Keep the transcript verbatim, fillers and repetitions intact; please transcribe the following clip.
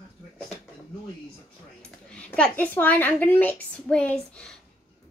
Got this one. I'm going to mix with.